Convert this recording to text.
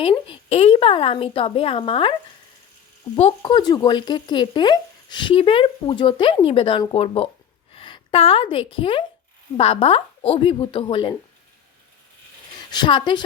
এইবার আমি তবে আমার বক্ষযুগলকে কেটে শিবের পুজোতে নিবেদন করব। তা দেখে বাবা অভিভূত হলেন। সাথে।